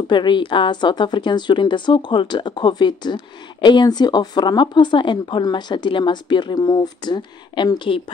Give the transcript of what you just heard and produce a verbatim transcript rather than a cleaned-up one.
Bury uh, South Africans during the so-called COVID. A N C of Ramaphosa and Paul Mashatile must be removed. M K.